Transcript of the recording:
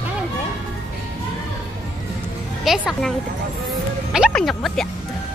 Guys, aku yang itu guys. Banyak banyak banget ya.